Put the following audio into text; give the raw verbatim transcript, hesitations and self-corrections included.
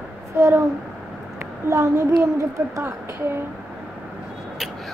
फिर लाने भी है मुझे पटाखे।